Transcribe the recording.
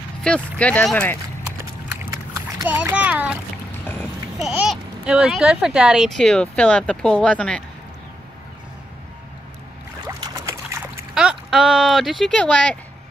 Feels good, doesn't it? Stand up. Sit. It was good for Daddy to fill up the pool, wasn't it? Uh-oh, did you get wet?